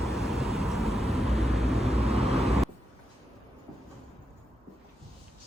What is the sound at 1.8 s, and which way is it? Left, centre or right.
Vehicle, centre.